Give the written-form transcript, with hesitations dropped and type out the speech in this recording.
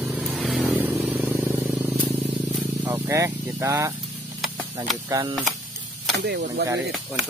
Oke, kita lanjutkan mencari untuk.